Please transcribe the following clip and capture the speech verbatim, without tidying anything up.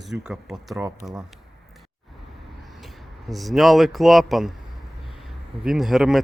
Грязюка потрапила. Зняли клапан. Він герметичний.